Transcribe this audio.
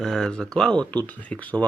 Заклав, отут зафіксував.